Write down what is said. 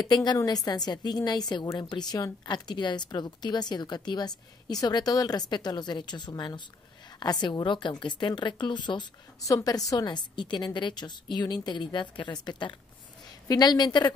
Que tengan una estancia digna y segura en prisión, actividades productivas y educativas y sobre todo el respeto a los derechos humanos. Aseguró que aunque estén reclusos, son personas y tienen derechos y una integridad que respetar. Finalmente,